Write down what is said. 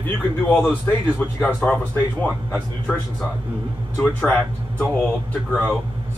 You can do all those stages, but you got to start off with stage one. That's the nutrition side. To attract, to hold, to grow.